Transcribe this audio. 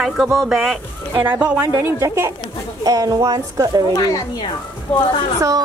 Recyclable bag, and I bought one denim jacket and one skirt already. So.